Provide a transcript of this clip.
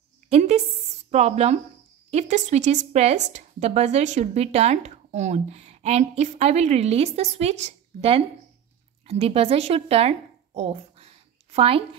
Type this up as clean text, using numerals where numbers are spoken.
In this problem, if the switch is pressed, the buzzer should be turned on, and if I will release the switch, then the buzzer should turn off. Fine.